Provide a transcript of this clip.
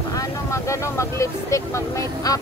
Paano mag-lipstick, mag-makeup.